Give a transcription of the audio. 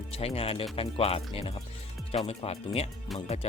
ใช้งานโดยการกวาดเนี่ยนะครับ เจ้าไม้กวาดตรงเนี้ยมันก็จะ